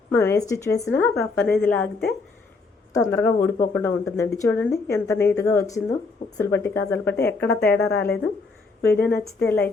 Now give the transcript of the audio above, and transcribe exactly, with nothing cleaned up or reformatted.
మనం ఏ స్టిచ్ వేసినా రఫ్ అనేది లాగితే తొందరగా ఊడిపోకుండా ఉంటుందండి. చూడండి ఎంత నీట్గా వచ్చిందో, ఉక్సులు పట్టి కాజాలు పట్టి ఎక్కడ తేడా రాలేదు. వీడియో నచ్చితే లైక్.